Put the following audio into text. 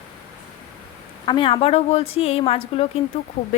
আমি আবারও বলছি, এই মাছগুলো কিন্তু খুব